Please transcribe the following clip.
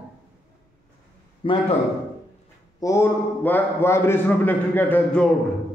Metal, all vibration of electric get absorbed.